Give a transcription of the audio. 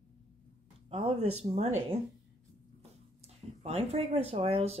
All of this money buying fragrance oils.